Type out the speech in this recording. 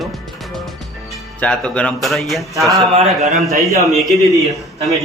ચા તો ગરમ કરો યાર. ચા અમારે ગરમ થઈ જાવ, મેકી દીધી તમે.